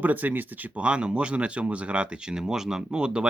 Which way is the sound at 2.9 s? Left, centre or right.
Right.